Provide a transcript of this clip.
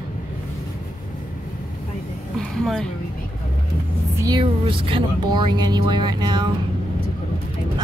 My view is kind of boring anyway right now.